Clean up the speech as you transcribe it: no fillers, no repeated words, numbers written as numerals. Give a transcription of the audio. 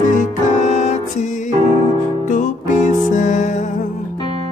Sikhathi kubisa.